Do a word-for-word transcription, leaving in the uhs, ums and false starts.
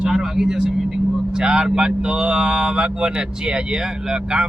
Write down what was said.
ચાર વાગી જશે મીટિંગ. ચાર પાંચ તો વાગવાના જ છે આજે, એટલે કામ.